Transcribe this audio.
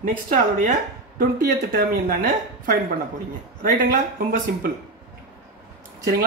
Next அதோடைய 20th term என்னன்னு find பண்ண போறீங்க. ரைட்டுங்களா? ரொம்ப சிம்பிள். சரிங்களா?